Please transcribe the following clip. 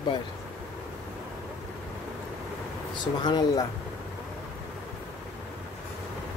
আকবার, সুবহানাল্লাহ।